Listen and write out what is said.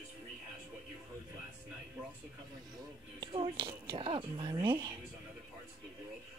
Rehash what you heard last night. We're also covering world news. Don't stop, Mommy. News on other parts of the world.